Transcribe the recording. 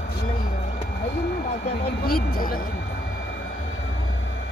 भैया ना बात गिर जाए।